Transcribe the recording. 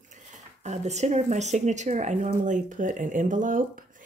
The center of my signature, I normally put an envelope.